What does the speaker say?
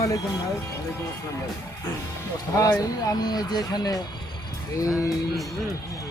আলাইকুম ভাই। ওয়ালাইকুম আসসালাম ভাই। ভাই, আমি এই যে এখানে এই।